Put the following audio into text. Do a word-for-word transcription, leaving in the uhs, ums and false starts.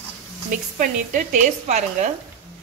Mix பண்ணிவிட்டு taste பாருங்கள்.